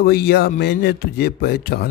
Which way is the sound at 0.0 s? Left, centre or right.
Left.